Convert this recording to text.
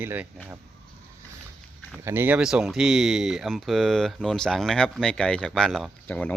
นี้เลยนะครับ คันนี้ก็ไปส่งที่อำเภอโนนสังนะครับ ไม่ไกลจากบ้านเราจังหวัดหนอง